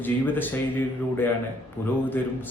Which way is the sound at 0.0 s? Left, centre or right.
Centre.